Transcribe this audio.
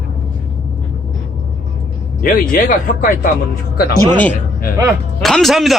얘가 효과 있다면 효과 나와요. 이분이? 예. 감사합니다.